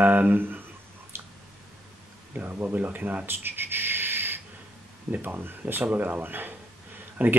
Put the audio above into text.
What we're looking at, Nippon. Let's have a look at that one. And again,